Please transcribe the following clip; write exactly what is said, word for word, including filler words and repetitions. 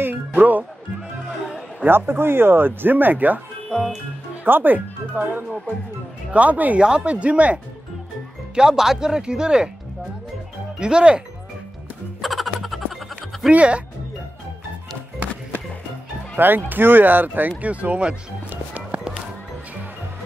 Bro, यहाँ पे कोई जिम है क्या? कहाँ पे? कहाँ पे? यहाँ पे जिम है? क्या बात कर रहे? किधर है? इधर है? फ्री है? Thank you यार, thank you so much.